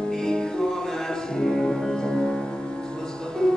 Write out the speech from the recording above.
Be calm at ease. 'Twas but the